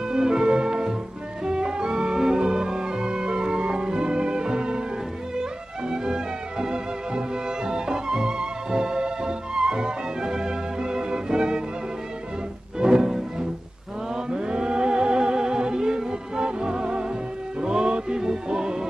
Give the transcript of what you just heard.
Χαμένη μου χαρά, πρώτη μου φορά.